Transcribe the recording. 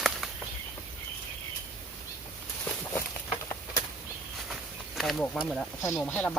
ใส่หมวกมาหมดแล้วใส่หมวกมาให้ลำบาก